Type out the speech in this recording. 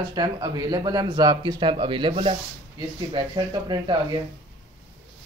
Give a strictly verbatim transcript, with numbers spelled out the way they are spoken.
Stamp available है, मज़ाब की stamp available है। ये इसकी बैक साइड का प्रिंट आ गया।